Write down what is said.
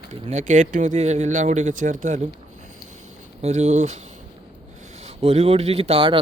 പിന്നെ കയറ്റുമതി എല്ലാം കൂടിയൊക്കെ ചേർത്താലും ഒരു 1 കോടി രൂപയ്ക്ക് താഴെ.